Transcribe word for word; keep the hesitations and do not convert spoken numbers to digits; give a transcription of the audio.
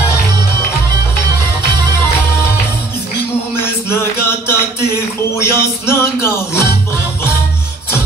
Izmimo me snaga tate hoja snaga.